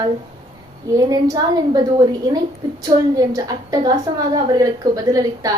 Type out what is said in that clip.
ஏனென்றால் என்பது ஒரு இணைப்புச் சொல் என்று அட்டகாசமாக அவர்களுக்கு பதிலளித்தார்.